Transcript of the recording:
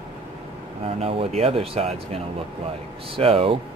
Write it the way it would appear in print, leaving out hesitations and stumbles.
I don't know what the other side's going to look like. So,